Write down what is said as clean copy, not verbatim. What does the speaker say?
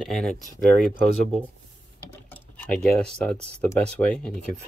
And it's very posable. I guess that's the best way, and you can